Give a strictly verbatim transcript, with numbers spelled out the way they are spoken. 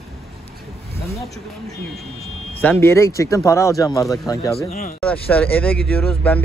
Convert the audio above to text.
Ben ne yapacağım onu düşünüyorum şimdi. Sen bir yere gidecektin, para alacağım vardı kanki abi. Arkadaşlar eve gidiyoruz. Ben